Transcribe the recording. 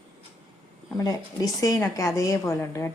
നമ്മുടെ ഡിസൈനൊക്കെ അതേപോലെ ഉണ്ട് കേട്ടോ.